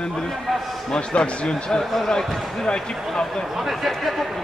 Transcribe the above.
Maçta aksiyon çıkar. Rakip kavga.